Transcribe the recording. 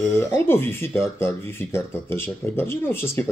Albo Wi-Fi, tak, Wi-Fi karta też jak najbardziej. No wszystkie.